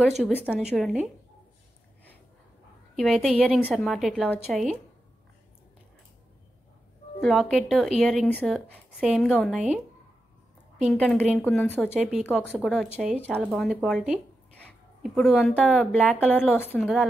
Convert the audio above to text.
కూడా చూపిస్తాను చూడండి. ఇవైతే ఇయర్ రింగ్స్ అన్నమాట, ఇట్లా వచ్చాయి. Locket ear rings సేమ్గా ఉన్నాయి. Pink and green కుందన్స్ వచ్చాయి, పీకాక్స్ కూడా వచ్చాయి. చాలా బాగుంది క్వాలిటీ. ఇప్పుడు అంతా బ్లాక్ కలర్లో వస్తుంది కదా.